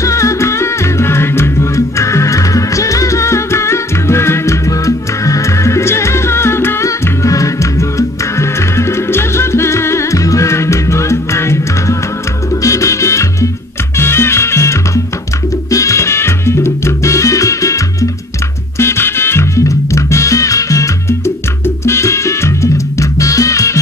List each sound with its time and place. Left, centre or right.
0.0 s music: left
6.9 s music: left
15.7 s salsa music: left
18.8 s music: left
21.6 s music: left